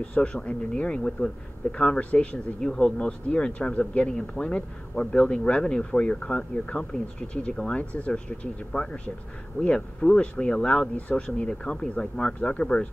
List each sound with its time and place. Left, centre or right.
0.0 s speech: centre